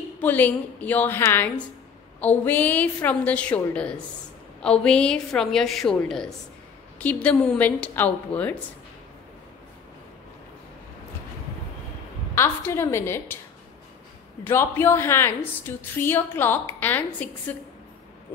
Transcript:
Pulling your hands away from the shoulders, away from your shoulders. Keep the movement outwards. After a minute, drop your hands to 3 o'clock and 6.